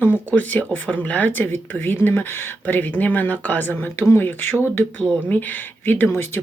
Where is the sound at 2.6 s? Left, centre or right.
Left.